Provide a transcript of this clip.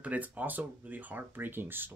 But it's also a really heartbreaking story.